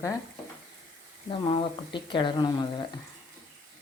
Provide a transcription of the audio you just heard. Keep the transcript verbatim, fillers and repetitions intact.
இந்த மாவை கொட்டி கிளறணும் முதல்ல.